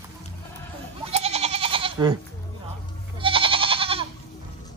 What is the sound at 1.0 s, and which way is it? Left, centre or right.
Goat, centre.